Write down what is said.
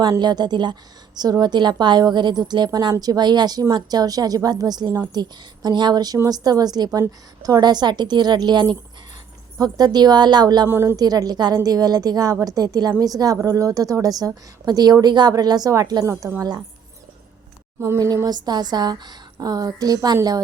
आणल्या होत्या तिला. सुरुवातीला पाय वगैरे धुतले, पण आमची बाई अशी मागच्या वर्षी अजिबात बसली नव्हती, पण ह्या वर्षी मस्त बसली. पण थोड्यासाठी ती रडली आणि फक्त दिवा लावला म्हणून ती रडली, कारण दिव्याला ती घाबरते. तिला मीच घाबरवलं होतं थोडंसं, पण ती एवढी घाबरेल असं वाटलं नव्हतं मला. मम्मीने मस्त असा क्लिप आणल्या होत्या.